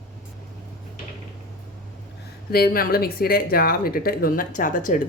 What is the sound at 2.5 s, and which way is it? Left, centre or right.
Speech, left.